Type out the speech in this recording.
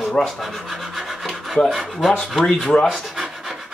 Rust on it. But rust breeds rust.